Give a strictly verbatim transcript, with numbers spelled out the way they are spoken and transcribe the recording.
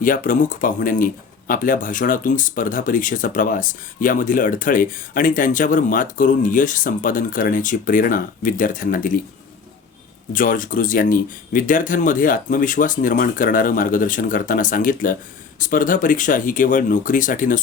या प्रमुख पाहुण्यांनी आपल्या भाषणातून स्पर्धा परीक्षेचा प्रवास, यामधील अडथळे आणि त्यांच्यावर मात करून यश संपादन करण्याची प्रेरणा विद्यार्थ्यांना दिली. जॉर्ज क्रूज यांनी विद्यार्थ्यांमध्ये आत्मविश्वास निर्माण करणारं मार्गदर्शन करताना सांगितलं, स्पर्धा परीक्षा ही केवळ नोकरीसाठी नसून.